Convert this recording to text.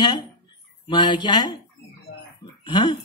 है, क्या है? हाँ।